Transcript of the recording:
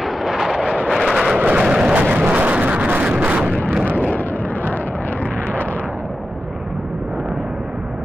(no speech)